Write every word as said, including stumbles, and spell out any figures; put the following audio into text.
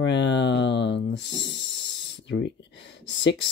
Around three, six.